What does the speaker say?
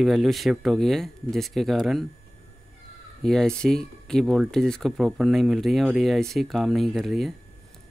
Value shift हो गई है, जिसके कारण ये आईसी की वोल्टेज इसको प्रॉपर नहीं मिल रही है और ये आईसी काम नहीं कर रही है।